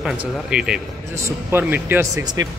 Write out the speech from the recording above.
5000 ଏଇ ଟାଇପ୍ର। ସୁପର ମିଟିଅର 650।